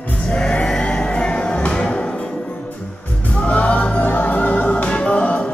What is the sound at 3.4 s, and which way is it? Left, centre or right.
Music, left.